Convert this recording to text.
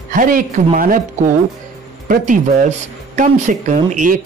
हर एक मानव को प्रतिवर्ष कम से कम एक